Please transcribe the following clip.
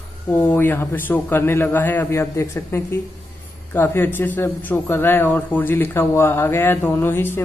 वो यहाँ पे शो करने लगा है। अभी आप देख सकते हैं कि काफ़ी अच्छे से शो कर रहा है और 4G लिखा हुआ आ गया है दोनों ही।